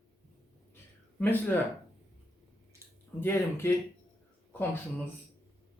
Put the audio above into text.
Mesela diyelim ki komşumuz.